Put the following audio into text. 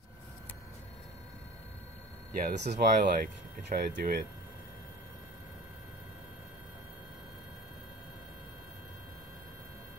Yeah, this is why, like, I try to do it.